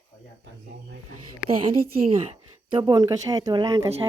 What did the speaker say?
แต่อันที่จริงอ่ะ ตัวบนก็ใช่ตัวล่างก็ใช่